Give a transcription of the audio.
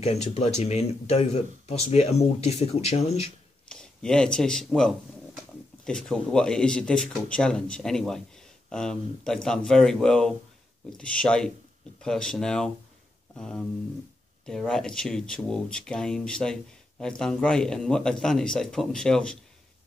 Game to blood him in. Dover possibly a more difficult challenge? Yeah, it is. Well, difficult. What it is a difficult challenge anyway. They've done very well with the shape, the personnel, their attitude towards games. They've done great, and what they've done is they've put themselves